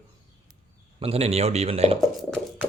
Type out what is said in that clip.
มันทันได้เหนียวดีปานใดเนาะ